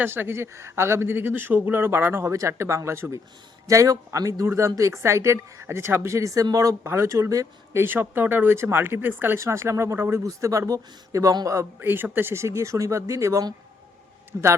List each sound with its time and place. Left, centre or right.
0.0 s speech: right
7.8 s speech: right
11.8 s speech: right